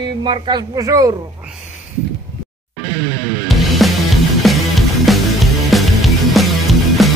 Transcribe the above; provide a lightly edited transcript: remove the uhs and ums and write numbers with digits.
Markas Pusur.